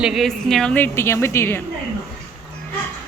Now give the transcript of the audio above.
ഞങ്ങൾ നെട്ടിക്കാൻ പറ്റിയില്ല.